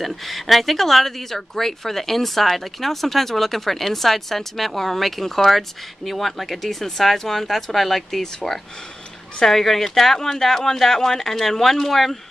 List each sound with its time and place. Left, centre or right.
0.0 s speech: centre
8.4 s speech: centre